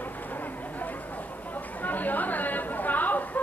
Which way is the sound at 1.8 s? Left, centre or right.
Left.